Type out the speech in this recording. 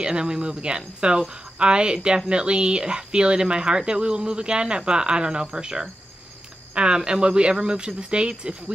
And then we move again. So I definitely feel it in my heart that we will move again, but I don't know for sure. And would we ever move to the States? If